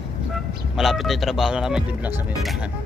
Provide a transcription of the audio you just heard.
Malapit na yung trabaho na namin, doon lang sa may unahan.